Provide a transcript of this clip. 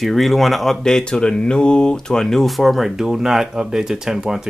If you really want to update to a new firmware, do not update to 10.3.